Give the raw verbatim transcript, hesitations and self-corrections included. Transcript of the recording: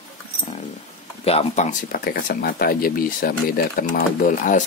Nah, gampang sih, pakai kasat mata aja bisa membedakan Maldol.